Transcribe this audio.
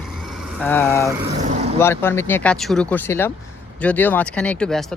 Work permit নিয়ে কাজ শুরু করছিলাম, যদিও মাঝখানে একটু ব্যস্ত।